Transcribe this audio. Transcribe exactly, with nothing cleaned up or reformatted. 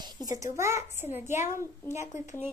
И затова се надявам някой поне.